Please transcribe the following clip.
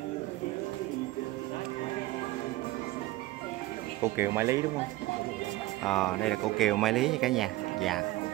Cô Kiều Mai Lý đúng không? À, đây là cô Kiều Mai Lý nha cả nhà. Dạ.